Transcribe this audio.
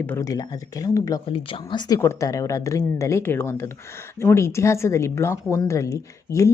ಬರುವುದಿಲ್ಲ. ಆದರೆ ಕೆಲವೊಂದು ಬ್ಲಾಕಲ್ಲಿ ಜಾಸ್ತಿ ಕೊಡ್ತಾರೆ ಅವರು, ಅದರಿಂದಲೇ ಕೇಳುವಂಥದ್ದು. ನೋಡಿ, ಇತಿಹಾಸದಲ್ಲಿ ಬ್ಲಾಕ್ 1ರಲ್ಲಿ ಎಲ್ಲಿ.